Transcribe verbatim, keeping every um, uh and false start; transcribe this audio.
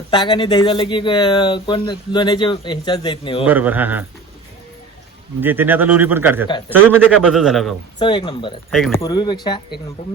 ताक आणि दही झालं की अं, कोण लोण्याच्या ह्याच्यात जात नाही हो. बरोबर, हा हा म्हणजे त्यांनी आता लोणी पण काढतात. काढतात. चवीमध्ये काय बदल झाला का हो? चव एक नंबर आहे. आहे की नाही? पूर्वीपेक्षा एक नंबर.